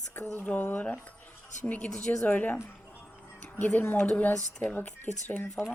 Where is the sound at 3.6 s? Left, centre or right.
Left.